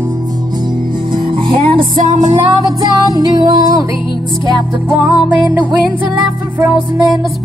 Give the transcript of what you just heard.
I had a summer lover down New Orleans, kept it warm in the winter, left him frozen in the spring.